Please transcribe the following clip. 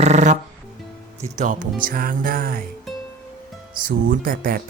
ครับ ติดต่อผมช้างได้ 088